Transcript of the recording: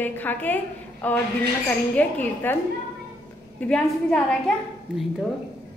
खा के और दिन में करेंगे कीर्तन। दिव्यांश भी जा रहा है क्या? नहीं तो।